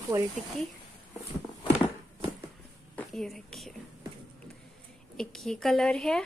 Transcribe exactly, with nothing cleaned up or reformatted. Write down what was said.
Quality की। ये देखिए, एक ये कलर है।